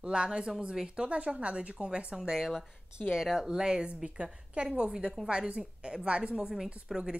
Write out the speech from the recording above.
Lá nós vamos ver toda a jornada de conversão dela, que era lésbica, que era envolvida com vários movimentos progressistas.